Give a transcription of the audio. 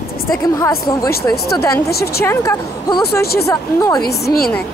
З таким гаслом вийшли студенти Шевченка, голосуючи за нові зміни.